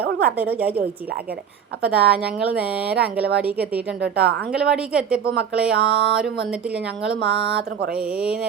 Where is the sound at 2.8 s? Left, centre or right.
Right.